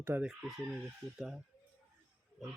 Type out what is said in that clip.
পুতা দেখতেছেন, এই যে পুতা।